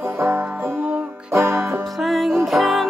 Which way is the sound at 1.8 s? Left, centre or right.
Centre.